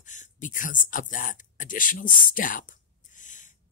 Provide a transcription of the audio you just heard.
because of that additional step.